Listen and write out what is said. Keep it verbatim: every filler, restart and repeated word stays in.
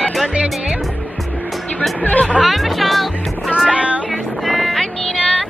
You want to say your name? I'm Michelle. Michelle. I'm Kirsten. I'm Nina.